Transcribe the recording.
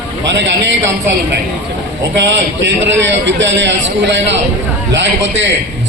మనకు అనేక అంశాలు ఉన్నాయి. ఒక కేంద్రీయ విద్యాలయ స్కూల్ అయినా, లేకపోతే.